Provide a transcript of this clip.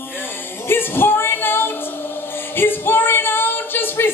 He's pouring out. He's pouring out. Just